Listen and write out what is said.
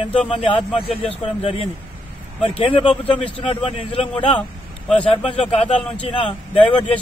ఎంతో మంది ఆత్మహత్యలు చేసుకోవడం జరిగింది. మరి కేంద్ర ప్రభుత్వం ఇస్తున్నటువంటి నిధులను కూడా వాళ్ళ సర్పంచ్ల ఖాతాల నుంచి డైవర్ట్ చేసి.